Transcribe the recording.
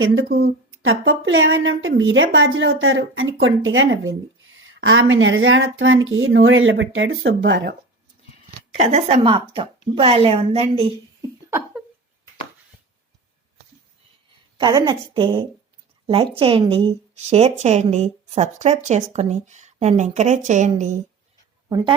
ఎందుకు? తప్పప్పులు ఏమైనా ఉంటే మీరే బాధ్యులవుతారు అని కొంటిగా నవ్వింది. ఆమె నిరజాణత్వానికి నోరెళ్లబెట్టాడు సుబ్బారావు. కథ సమాప్తం. భలే ఉందండి. కథ నచ్చితే లైక్ చేయండి, షేర్ చేయండి, సబ్స్క్రైబ్ చేసుకుని నన్ను ఎంకరేజ్ చేయండి. ఉంటా.